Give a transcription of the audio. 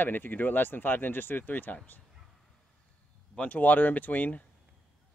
And if you can do it less than 5, then just do it 3 times. Bunch of water in between.